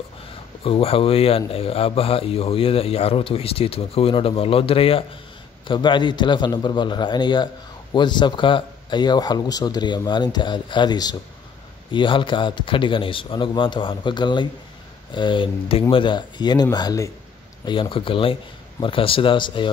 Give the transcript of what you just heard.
Waxa weeyaan aabbaha iyo hooyada iyo caruurta wixii 18 ka weyn oo dhan baa loo dirayaa. Kabacdi telefon number baa la raacinayaa. WhatsAppka ayaa waxaa lagu soo dirayaa maalinta aad aadeyso iyo halka aad ka dhiganayso. Anagu maanta waxaanu ka galnay degmada Yeni Mahalle ayaanu ka galnay. Marka sidaas ayaa.